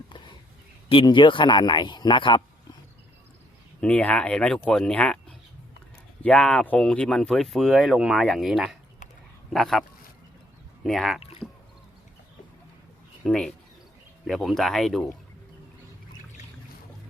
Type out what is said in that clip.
กินเยอะขนาดไหนนะครับ นี่ฮะ เห็นไหมทุกคนนี่ฮะ หญ้าพงที่มันเฟื้อยๆลงมาอย่างนี้ นะครับ เนี่ยฮะ นี่ เดี๋ยวผมจะให้ดู